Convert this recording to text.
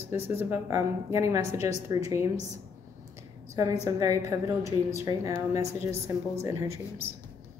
This is about getting messages through dreams. So having some very pivotal dreams right now, messages, symbols in her dreams.